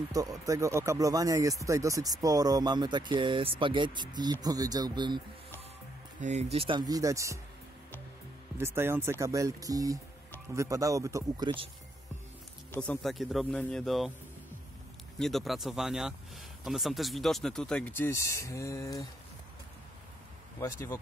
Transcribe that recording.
To tego okablowania jest tutaj dosyć sporo. Mamy takie spaghetti, powiedziałbym. Gdzieś tam widać wystające kabelki. Wypadałoby to ukryć. To są takie drobne niedopracowania. One są też widoczne tutaj gdzieś właśnie w